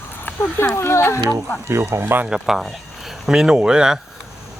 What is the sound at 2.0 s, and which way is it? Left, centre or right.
Speech, right.